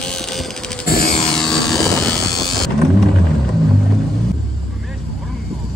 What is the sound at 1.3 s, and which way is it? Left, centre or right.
Helicopter, centre.